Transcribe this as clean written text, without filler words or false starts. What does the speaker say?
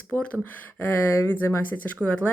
Спортом, він займався тяжкою атлетикою.